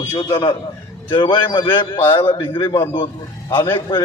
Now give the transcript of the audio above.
जाणार. चळवळीमध्ये पायाला भिंगरी बांधून अनेक.